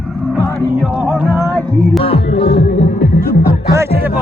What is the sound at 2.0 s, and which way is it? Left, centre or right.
Music, left.